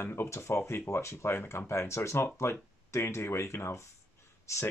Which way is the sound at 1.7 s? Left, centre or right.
Left.